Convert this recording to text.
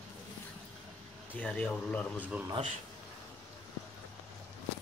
Diğer yavrularımız bunlar.